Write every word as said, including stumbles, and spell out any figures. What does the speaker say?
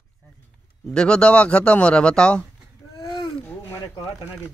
देखो दवा खत्म हो रहा है, बताओ। वो मैंने कहा था ना कि।